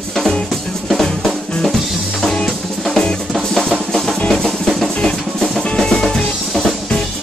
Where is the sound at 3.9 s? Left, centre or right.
Centre.